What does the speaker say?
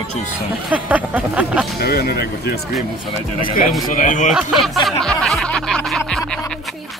Csusszon. Te olyan öreg vagy, hogy a Scream 21 öreg. Scream 21 volt.